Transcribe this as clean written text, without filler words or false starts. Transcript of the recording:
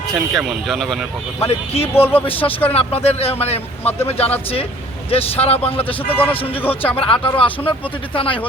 কেমন জনগণের পক্ষ থেকে? মানে কি বলবো, বিশ্বাস করেন, আপনাদের মানে মাধ্যমে জানাচ্ছি যে সারা বাংলাদেশে তো গণসংযোগ হচ্ছে, আমার 18 আসনের প্রতিটি থানায়।